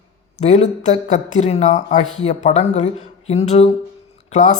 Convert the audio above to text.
வேலுத்த Katrina ஆகிய படங்கள் இன்றும் கிளாசிக்.